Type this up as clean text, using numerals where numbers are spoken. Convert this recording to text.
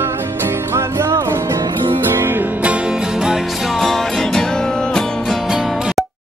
My love for you, like starting over.